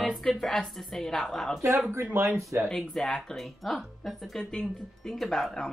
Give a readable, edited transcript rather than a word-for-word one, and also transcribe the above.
It's good for us to say it out loud. To have a good mindset. Exactly. Oh, that's a good thing to think about, Elmer.